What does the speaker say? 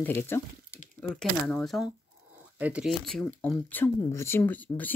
되겠죠? 이렇게 나눠서 애들이 지금 엄청 무지 무지.